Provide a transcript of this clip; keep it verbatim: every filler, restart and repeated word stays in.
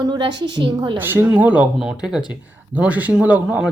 ধনুরাশি সিংহ লগ্ন। সিংহ লগ্ন, ঠিক আছে, ধনুরাশি সিংহ লগ্ন। আমরা।